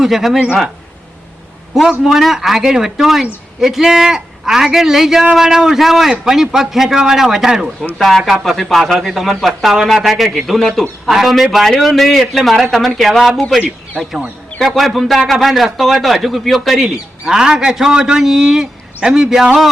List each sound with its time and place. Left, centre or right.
0.0 s speech: centre
2.0 s a man's voice: centre
14.7 s a man's voice: centre